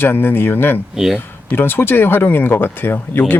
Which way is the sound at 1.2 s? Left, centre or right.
Left.